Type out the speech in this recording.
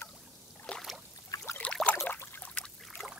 (no speech)